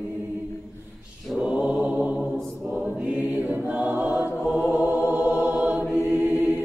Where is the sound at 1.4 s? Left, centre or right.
Centre.